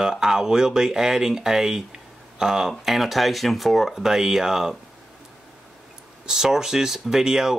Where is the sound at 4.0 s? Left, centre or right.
Centre.